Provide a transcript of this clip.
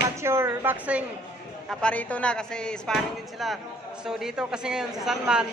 Amateur boxing. Naparito na kasi sparring din sila. So dito kasi ngayon sa Sanman,